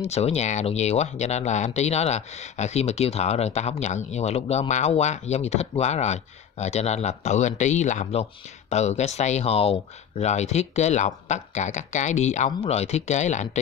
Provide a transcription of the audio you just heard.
Sửa nhà đồ nhiều quá, cho nên là anh Trí nói là khi mà kêu thợ rồi người ta không nhận, nhưng mà lúc đó máu quá, giống như thích quá rồi, cho nên là tự anh Trí làm luôn, từ cái xây hồ rồi thiết kế lọc, tất cả các cái đi ống rồi thiết kế là anh Trí.